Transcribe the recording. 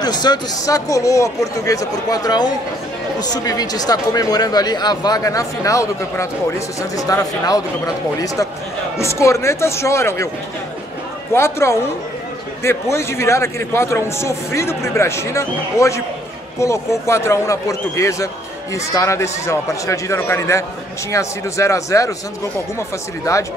O Santos sacolou a Portuguesa por 4-1. O Sub-20 está comemorando ali a vaga na final do Campeonato Paulista. O Santos está na final do Campeonato Paulista. Os cornetas choram, eu. 4-1, depois de virar aquele 4-1 sofrido por Ibrachina, hoje colocou 4-1 na Portuguesa e está na decisão. A partida de ida no Canindé tinha sido 0-0, o Santos ganhou com alguma facilidade.